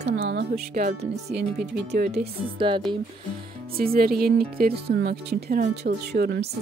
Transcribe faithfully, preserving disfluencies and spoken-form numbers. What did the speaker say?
kanalına hoş geldiniz. Yeni bir video ile sizlerleyim. Sizlere yenilikleri sunmak için her an çalışıyorum.